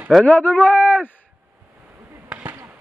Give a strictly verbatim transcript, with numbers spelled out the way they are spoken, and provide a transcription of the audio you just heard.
La noire de Moisse.